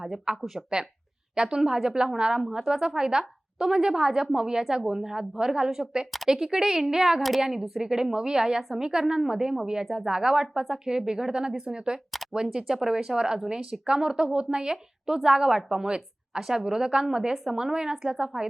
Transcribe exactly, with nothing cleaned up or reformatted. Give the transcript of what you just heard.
भाजप आखू शकते. यातून भाजपला होणारा महत्त्वाचा फायदा तो म्हणजे भाजप मविआच्या गोंधळात भर घालू शकते. एकीकडे इंडिया आघाडी आणि दुसरीकडे मविआ या समीकरणांमध्ये मविआच्या जागा वाटपाचा खेळ बिघडताना दिसून येतोय. वंचितच्या प्रवेशावर अजूनही शिक्कामोर्तब होत नाहीये तो जागा वाटपामुळेच. अशा विरोधकांमध्ये समन्वय नसल्याचा फायदा.